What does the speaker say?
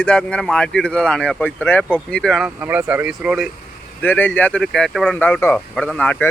ഇതങ്ങനെ മാറ്റിയെടുത്തതാണ്. അപ്പോൾ ഇത്രേ പൊങ്ങിയിട്ട് വേണം നമ്മളെ സർവീസ് റോഡ്. ഇതുവരെ ഇല്ലാത്തൊരു കയറ്റം ഇവിടെ ഉണ്ടാവും കേട്ടോ. ഇവിടുത്തെ നാട്ടുകാർ.